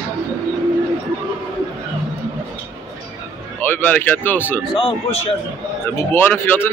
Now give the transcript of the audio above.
Abi bereketli olsun. Sağ ol, hoş geldin. Bu boğanın fiyatı